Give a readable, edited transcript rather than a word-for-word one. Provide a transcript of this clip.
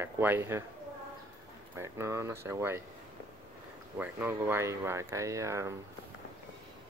Quay ha, quạt nó sẽ quay, quạt nó quay và cái.